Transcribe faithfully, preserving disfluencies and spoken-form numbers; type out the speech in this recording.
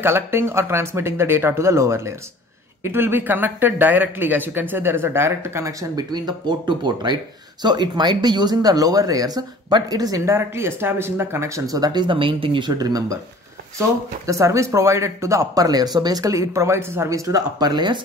Collecting or transmitting the data to the lower layers. It will be connected directly, guys. You can say there is a direct connection between the port to port, right? So it might be using the lower layers, but it is indirectly establishing the connection. So that is the main thing you should remember. So the service provided to the upper layer. So basically it provides a service to the upper layers.